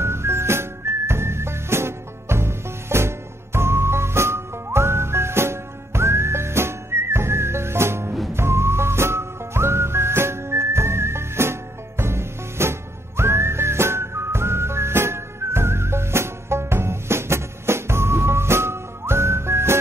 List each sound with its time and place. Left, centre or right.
0.0 s music: right